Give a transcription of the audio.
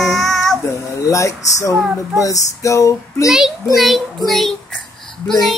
The lights on the bus go blink, blink, blink, blink.